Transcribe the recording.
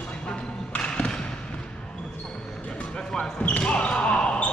Yeah, that's why I said.